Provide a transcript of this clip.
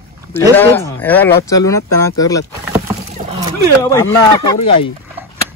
याला लॉच चालू ना त्यांना कर लागतं. पोरी आई.